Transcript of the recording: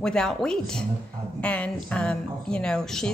Without wheat. And, you know, she.